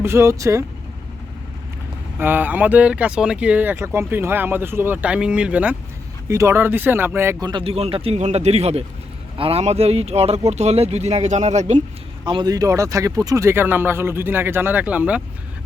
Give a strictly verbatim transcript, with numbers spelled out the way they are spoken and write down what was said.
বিষয় হচ্ছে, আমাদের কাছে অনেকে একটা কমপ্লেন হয়, আমাদের শুধুমাত্র টাইমিং মিলবে না। ইট অর্ডার দিছেন, আপনার এক ঘন্টা, দুই ঘন্টা, তিন ঘন্টা দেরি হবে। আর আমাদের ইট অর্ডার করতে হলে দুই দিন আগে জানা রাখবেন। আমাদের ইট অর্ডার থাকে প্রচুর, যে কারণে আমরা আসলে দুই দিন আগে জানা রাখলে আমরা।